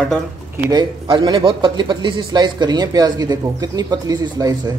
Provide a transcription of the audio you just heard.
टमाटर, खीरे। आज मैंने बहुत पतली पतली सी स्लाइस करी है प्याज की, देखो कितनी पतली सी स्लाइस है।